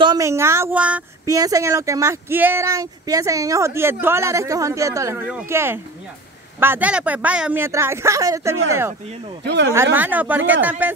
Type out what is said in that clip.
Tomen agua, piensen en lo que más quieran, piensen en esos $10 que son $10. ¿Qué? Va, dele pues, vaya mientras acabe este video. Hermano, ¿por qué están pensando?